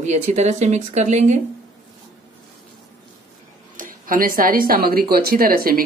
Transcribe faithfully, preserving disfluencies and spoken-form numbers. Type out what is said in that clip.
भी अच्छी तरह से मिक्स कर लेंगे। हमने सारी सामग्री को अच्छी तरह से मिक्स।